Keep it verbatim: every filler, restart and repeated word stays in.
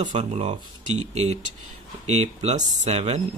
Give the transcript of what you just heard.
The formula of T eight, A plus seven.